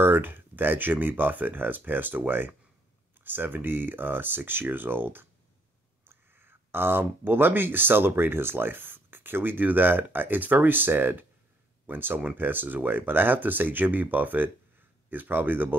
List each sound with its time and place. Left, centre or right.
0.0 s speech: right